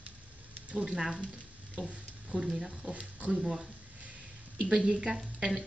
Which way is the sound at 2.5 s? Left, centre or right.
Centre.